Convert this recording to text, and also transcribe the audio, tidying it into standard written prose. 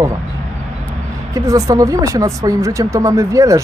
Kiedy zastanowimy się nad swoim życiem, to mamy wiele